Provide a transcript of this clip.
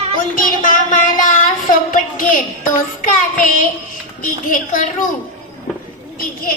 उंदीर मामाला सोबत घेतोस का रे? तिघे करू तिघे.